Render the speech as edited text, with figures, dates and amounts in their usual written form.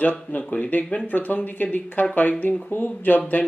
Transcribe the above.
যত্ন করি। দেখবেন প্রথম দিকে দীক্ষার কয়েকদিন খুব জপ ধ্যান।